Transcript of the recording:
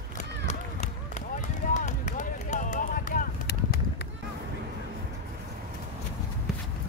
Bra Julian! Bra Lukas! Bra Mackan!